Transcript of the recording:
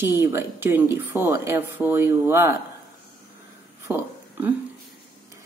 T Y 24, FOUR 4.